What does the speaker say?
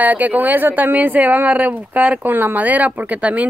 Que con eso también se van a rebuscar con la madera, porque también